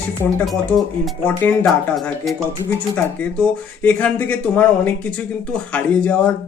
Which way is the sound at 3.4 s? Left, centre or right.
Centre.